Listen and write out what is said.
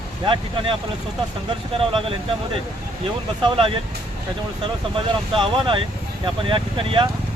या ठिकाणी आपल्याला स्वतः संघर्ष करावा लागेल, यांच्यामध्ये येऊन बसावं लागेल. त्याच्यामुळे सर्व समाजाला आमचं आव्हान आहे की आपण या ठिकाणी या.